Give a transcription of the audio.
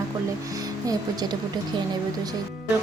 করলে চেটে পুটে খেয়ে নেবে। তো সেই।